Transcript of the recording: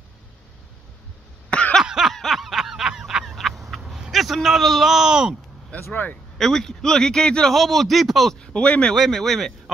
It's another long. That's right. And we look, he came to the Hobo Depot. But wait a minute, wait a minute, wait a minute.